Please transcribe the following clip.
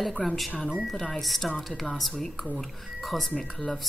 Telegram channel that I started last week called Cosmic Love.